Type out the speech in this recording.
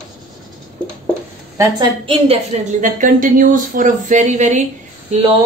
That's an indefinitely, that continues for a very, very long.